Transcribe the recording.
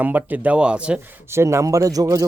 নাম্বারটি দেওয়া আছে, সেই নাম্বারে যোগাযোগ।